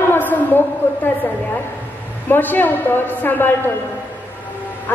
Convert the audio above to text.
म्हजो मोग करता जाल्यार म्हजें उतर सांबाळटलो.